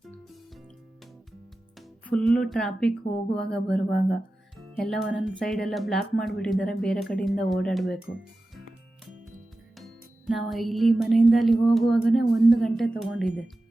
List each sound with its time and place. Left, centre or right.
2.0 s speech: centre
9.7 s music: centre
12.5 s speech: centre